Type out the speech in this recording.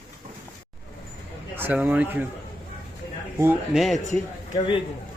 Selamünaleyküm. Bu ne eti?